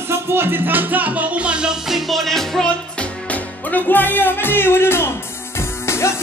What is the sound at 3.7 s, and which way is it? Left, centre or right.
Music, left.